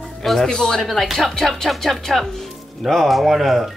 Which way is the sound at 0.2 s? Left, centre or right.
Centre.